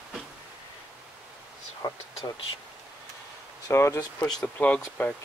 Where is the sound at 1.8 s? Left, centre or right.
Left.